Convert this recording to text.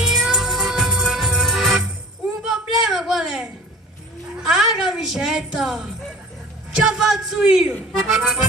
U problema qual è? A camicetta ci a fazzu io.